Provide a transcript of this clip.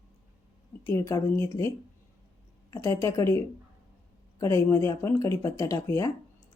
तीळ काढून घेतले. आता त्या कढईमध्ये आपण कढीपत्ता टाकूया.